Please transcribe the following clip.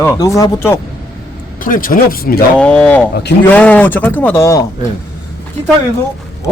노후 하부 쪽. 프레임 전혀 없습니다. 아, 야, 진짜 깔끔하다. 네. 기타에서.